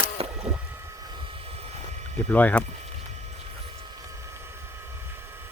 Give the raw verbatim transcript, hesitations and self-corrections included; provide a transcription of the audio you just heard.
เรียบร้อยครับ